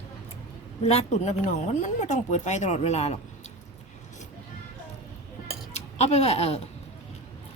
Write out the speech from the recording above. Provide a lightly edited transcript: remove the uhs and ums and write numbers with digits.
เวลาตุ๋นนะพี่น้องมันไม่ต้องเปิดไฟตลอดเวลาหรอก เอาไปว่าเออ